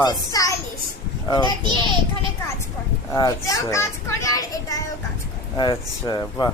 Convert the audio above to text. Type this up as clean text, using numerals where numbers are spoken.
Stylish. এটা দিয়ে এখানে কাজ করে। এটাও কাজ করে আর এটাও কাজ করে। আচ্ছা, বাহ।